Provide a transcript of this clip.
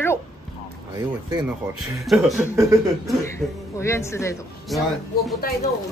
肉。哎呦我这能好吃！我愿吃这种。我不带肉。